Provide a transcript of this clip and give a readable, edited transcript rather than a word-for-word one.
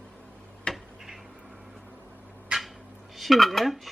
Şimdi.